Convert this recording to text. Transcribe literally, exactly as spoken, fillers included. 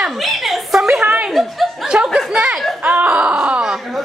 From behind! Choke his neck! Oh.